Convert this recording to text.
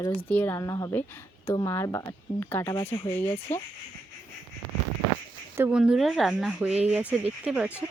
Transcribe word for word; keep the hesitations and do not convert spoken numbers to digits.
ঢ্যাঁড়স দিয়ে রান্না হবে। তো মার কাটা বাছা হয়ে গেছে। তো বন্ধুরা, রান্না হয়ে গেছে, দেখতে পাচ্ছ।